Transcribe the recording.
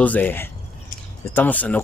Estamos en